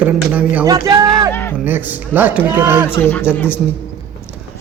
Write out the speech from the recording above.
Run બનાવી out. તો next last wicket આવી છે જગદીશની.